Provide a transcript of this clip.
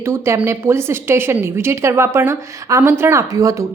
તેમને પોલીસ સ્ટેશનની વિઝિટ કરવા પણ આમંત્રણ આપ્યું હતું.